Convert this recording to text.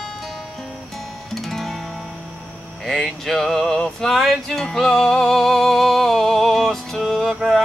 Angel flying too close to the ground.